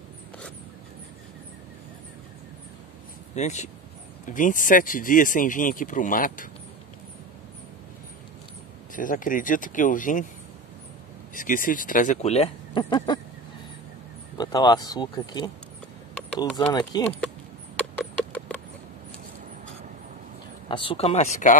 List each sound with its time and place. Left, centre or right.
3.3 s speech: left
8.9 s speech: left
11.3 s speech: left; by 13.2 s centre
14.4 s speech: centre
17.9 s clip-clop: centre
20.6 s speech: centre